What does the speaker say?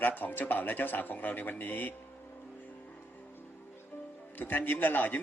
รักของเจ้าบ่าวและเจ้าสาวของเราในวันนี้ ทุกท่านยิ้มหล่อๆยิ้ม